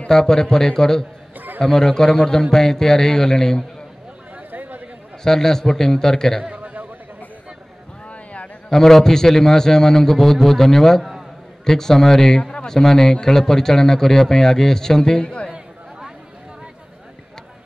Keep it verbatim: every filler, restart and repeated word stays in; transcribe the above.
ତାପରେ ପରେ କର ଆମର କରମର୍ଦ୍ଦନ ପାଇଁ ତିଆରି ହେଇଗଲେଣି ସାରନା ସ୍ପୋର୍ଟିଂ ତରକେରା। ଆମର ଅଫିସିଆଲି ମହାଶୟମାନଙ୍କୁ ବହୁତ ବହୁତ ଧନ୍ୟବାଦ। ଠିକ୍ ସମୟରେ ସେମାନେ ଖେଳ ପରିଚାଳନା କରିବା ପାଇଁ ଆଗେଇ ଆସିଛନ୍ତି।